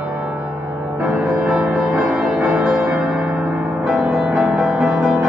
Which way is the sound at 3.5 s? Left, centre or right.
Centre.